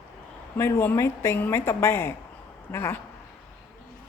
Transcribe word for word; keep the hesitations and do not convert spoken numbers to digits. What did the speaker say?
ไม่รวมไม้เต็งไม้ตะแบกนะคะ